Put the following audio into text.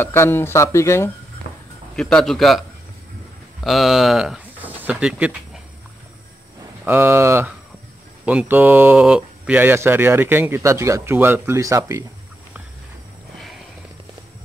Kan sapi, geng. Kita juga sedikit untuk biaya sehari-hari, geng, kita juga jual beli sapi.